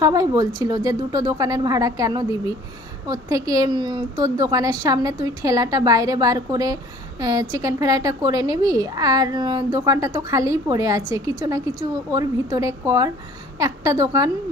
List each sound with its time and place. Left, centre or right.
0.0 s a woman's voice: centre